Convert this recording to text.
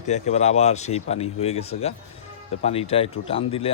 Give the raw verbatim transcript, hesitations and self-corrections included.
একেবারে আবার সেই পানি হয়ে গেছে গা। তো পানিটা একটু টান দিলে।